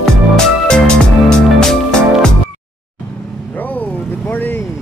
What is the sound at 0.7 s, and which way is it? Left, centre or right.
Music, centre.